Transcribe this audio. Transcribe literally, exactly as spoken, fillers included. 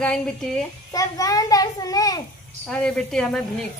गइन बेटी? सब गहन दर्शने। अरे बेटी, हमें भीख।